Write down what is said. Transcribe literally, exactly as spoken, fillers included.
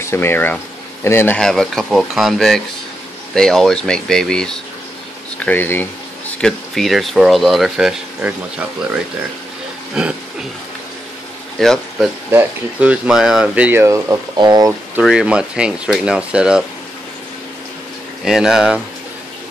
See me around. And then I have a couple of convicts. They always make babies. It's crazy. It's good feeders for all the other fish. There's my chocolate right there. Yep, but that concludes my uh, video of all three of my tanks right now set up. And uh,